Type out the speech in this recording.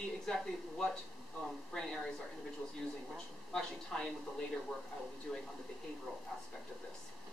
Exactly what brain areas are individuals using, which will actually tie in with the later work I will be doing on the behavioral aspect of this.